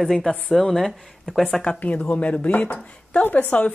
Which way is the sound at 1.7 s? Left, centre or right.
Left.